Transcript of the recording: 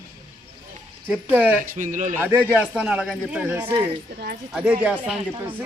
చెప్తే అదే చేస్తాను అలాగని చెప్పేసి, అదే చేస్తానని చెప్పేసి.